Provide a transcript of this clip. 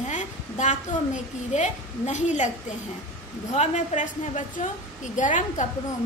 हैं, दांतों में कीड़े नहीं लगते हैं। घ में प्रश्न है बच्चों कि गर्म कपड़ों।